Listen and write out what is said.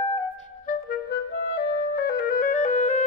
(no speech)